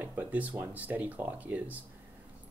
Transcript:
But this one, SteadyClock, is.